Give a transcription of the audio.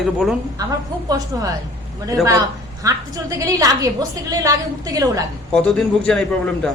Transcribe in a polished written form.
একটু বলুন। আমার খুব কষ্ট হয়, মানে এটা বা হাঁটতে চলতে গেলেই লাগে, বসতে গেলেই লাগে, উঠতে গেলেও লাগে। কতদিন ভুগছেন এই প্রবলেমটা?